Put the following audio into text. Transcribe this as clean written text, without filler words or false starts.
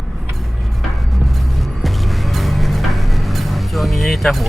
ช่วงนี้จะหู